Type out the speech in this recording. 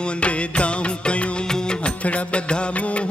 روئندي دانهون ڪيون مون، هٿڙا ٻڌا مون.